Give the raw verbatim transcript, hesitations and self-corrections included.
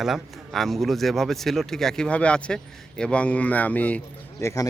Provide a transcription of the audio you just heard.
আমগুলো যেভাবে ছিল ঠিক একইভাবে আছে এবং আমি এখানে।